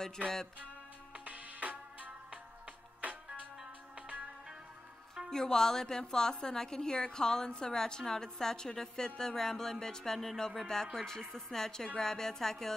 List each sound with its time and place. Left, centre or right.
1.2 s music: right
5.3 s a woman's voice: centre